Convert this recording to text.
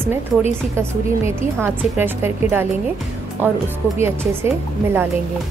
इसमें थोड़ी सी कसूरी मेथी हाथ से क्रश करके डालेंगे और उसको भी अच्छे से मिला लेंगे।